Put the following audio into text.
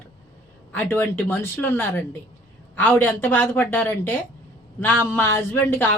అటువంటి మనుషులు ఉన్నారండి. ఆవిడ ఎంత బాధపడ్డారంటే, మా హస్బెండ్కి.